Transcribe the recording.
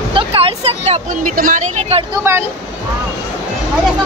तो कर सकते अपन भी, तुम्हारे लिए कर दूं बंद।